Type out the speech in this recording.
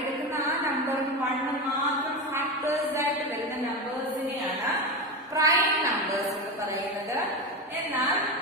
എടുക്കുന്ന ആ നമ്പറും വണ്ണും മാത്രം ഫാക്ടേഴ്സ് ആയിട്ട് വരുന്ന നമ്പേഴ്സിനെയാണ് പ്രൈം നമ്പേഴ്സ് എന്ന് പറയുന്നത്. എന്നാൽ